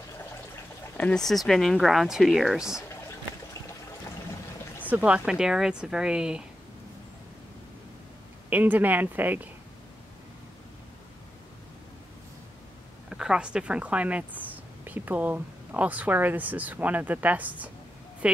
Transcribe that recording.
And this has been in ground 2 years. So Black Madeira, it's a very in-demand fig across different climates. People all swear this is one of the best.